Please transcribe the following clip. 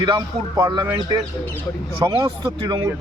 শ্রীরামপুর পার্লামেন্টের সমস্ত তৃণমূল।